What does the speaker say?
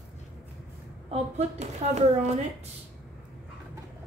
I'll put the cover on it.